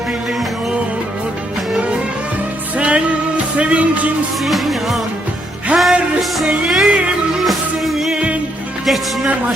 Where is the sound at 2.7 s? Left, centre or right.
Right.